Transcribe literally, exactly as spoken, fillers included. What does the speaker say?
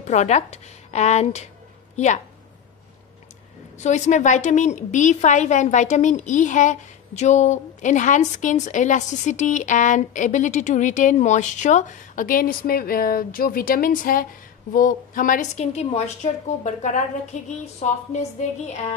Product and yeah, so इसमें vitamin B five and vitamin E है जो enhance skin's elasticity and ability to retain moisture. Again इसमें जो vitamins है वो हमारी स्किन की मॉइस्चर को बरकरार रखेगी, सॉफ्टनेस देगी।